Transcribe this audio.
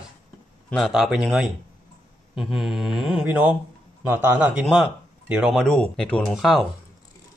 หน้าตาเป็นยังไง พี่น้องหน้าตาน่ากินมากเดี๋ยวเรามาดูในส่วนของข้าว